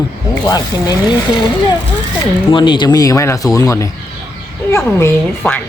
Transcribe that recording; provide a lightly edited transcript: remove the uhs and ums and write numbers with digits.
ว่าจะไม่มีศูนย์เลย งวดนี้จะมีอีกไหมล่ะศูนย์งวดนี้ ยังมีฝัน